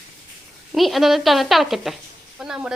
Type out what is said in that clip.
ഇനി അതൊന്ന് തിളക്കട്ടെ. അപ്പം നമ്മുടെ